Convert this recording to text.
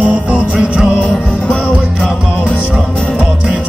4, 3, draw. Well, we come all is strong. 4, 3.